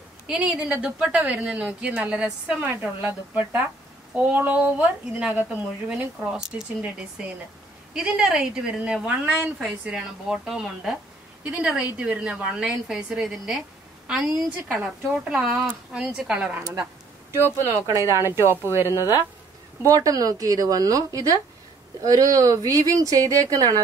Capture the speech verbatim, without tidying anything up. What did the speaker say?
ഇനി ഇതിന്റെ ദുപ്പട്ട വരുന്നത് നോക്കി, നല്ല രസമായിട്ടുള്ള ദുപ്പട്ട. ഓൾ ഓവർ ഇതിനകത്ത് മുഴുവനും ക്രോസ് സ്റ്റിച്ചിന്റെ ഡിസൈന്. ഇതിന്റെ റേറ്റ് വരുന്നത് one nine five zero ആണ്. ബോട്ടവും ഉണ്ട്. ഇതിന്റെ റേറ്റ് വരുന്നത് one nine five zero. ഇതിന്റെ അഞ്ച് കളർ ടോട്ടൽ ആ അഞ്ച് കളറാണ്. ഇതാ ടോപ്പ് നോക്കണം, ഇതാണ് ടോപ്പ് വരുന്നത്. ബോട്ടം നോക്കി ഇത് വന്നു. ഇത് ഒരു വീവിങ് ചെയ്തേക്കുന്നതാണ്.